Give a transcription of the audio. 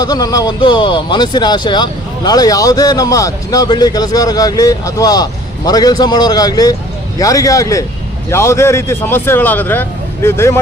ಅದು ನನ್ನ ಒಂದು ಮನಸ್ಸಿನ ಆಶಯ. ನಾಳೆ ಯಾವುದೇ ನಮ್ಮ ಚಿನ್ನ ಬೆಳ್ಳಿ ಕೆಲಸಗಾರರಿಗಾಗಲಿ ಅಥವಾ ಮರಗೆಲಸ ಮಾಡೋರ್ಗಾಗಲಿ, ಯಾರಿಗೇ ಆಗಲಿ ಯಾವುದೇ ರೀತಿ ಸಮಸ್ಯೆಗಳಾಗಿದ್ರೆ ನೀವು ದಯಮಾಡಿ.